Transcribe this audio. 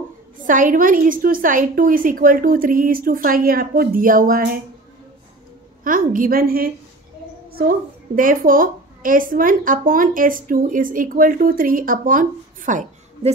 Side 1 is to side 2 is equal to 3:5, ये आपको दिया हुआ है, हाँ, गिवन है। So therefore S1 upon S2 is equal to 3 upon 5.